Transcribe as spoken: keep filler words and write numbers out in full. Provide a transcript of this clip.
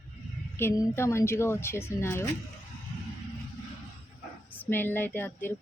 ఎంత మంచిగా వచ్చేస్తున్నాయో, స్మెల్ అయితే అద్దరి.